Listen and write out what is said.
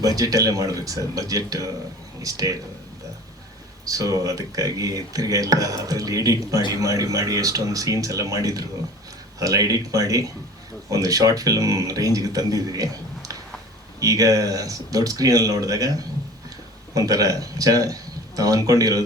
ಬಜೆಟಲ್ಲೇ ಮಾಡ್ಬೇಕು sir, budget ಇಷ್ಟೇ ಅಂತ. ಸೊ ಅದಕ್ಕಾಗಿ ತಿರ್ಗಿ ಎಲ್ಲ ಅದರಲ್ಲಿ ಎಡಿಟ್ ಮಾಡಿ ಮಾಡಿ ಮಾಡಿ ಎಷ್ಟೊಂದು ಸೀನ್ಸ್ ಎಲ್ಲ ಮಾಡಿದರು. ಅದೆಲ್ಲ ಎಡಿಟ್ ಮಾಡಿ ಒಂದು ಶಾರ್ಟ್ ಫಿಲ್ಮ್ ರೇಂಜ್ಗೆ ತಂದಿದ್ವಿ. ಈಗ ದೊಡ್ಡ ಸ್ಕ್ರೀನಲ್ಲಿ ನೋಡಿದಾಗ ಒಂಥರ ಚೆನ್ನಾಗಿ ನಾವು ಅಂದ್ಕೊಂಡಿರೋದು.